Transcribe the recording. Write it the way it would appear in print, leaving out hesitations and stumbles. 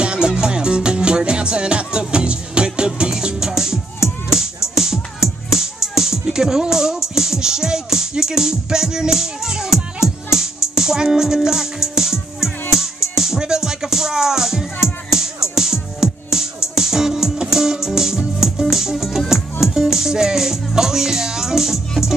And the clams. We're dancing at the beach with the beach party. You can hula hoop, you can shake, you can bend your knees, quack like a duck, ribbit like a frog. Say, oh yeah.